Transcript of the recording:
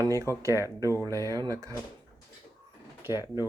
อนนี้ก็แกะดูแล้วนะครับ แกะดู